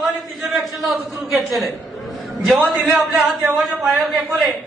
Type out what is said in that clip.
देवाने तिच्यापेक्षा नाजूक रूप घेतलेलं आहे. जेव्हा तिने आपले हात देवाच्या पायावर टेकवले.